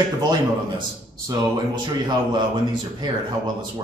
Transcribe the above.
Check the volume out on this. So, and we'll show you how, when these are paired, how well this works.